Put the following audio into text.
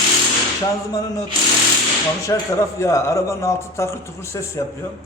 Şanzımanın tutmamış, her taraf yağ. Arabanın altı takır tukur ses yapıyor.